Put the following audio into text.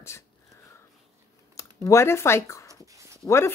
What if